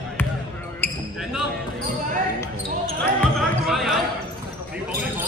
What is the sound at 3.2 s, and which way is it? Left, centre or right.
Basketball bounce, centre.